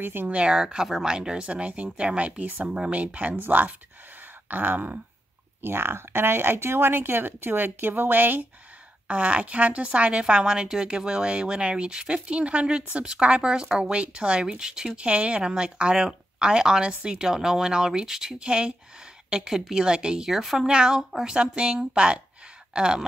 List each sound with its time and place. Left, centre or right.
0.0 s speech: right
0.3 s speech: centre; by 5.0 s right
5.6 s speech: right
9.0 s speech: centre